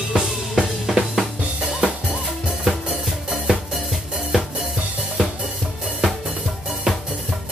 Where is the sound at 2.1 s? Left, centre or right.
Right.